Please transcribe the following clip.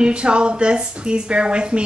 New to all of this, please bear with me.